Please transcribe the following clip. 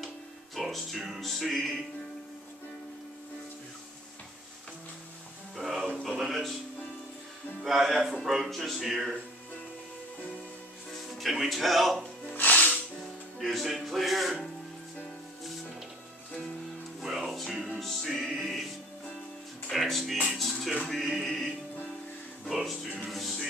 Close to C. About the limit that f approaches here. Can we tell? Is it clear? Well, to see, x needs to be close to C.